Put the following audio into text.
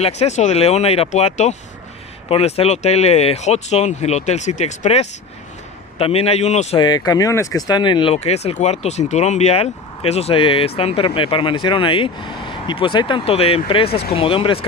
El acceso de León a Irapuato, por donde está el Hotel Hudson, el Hotel City Express. También hay unos camiones que están en lo que es el cuarto cinturón vial. Esos permanecieron ahí. Y pues hay tanto de empresas como de hombres.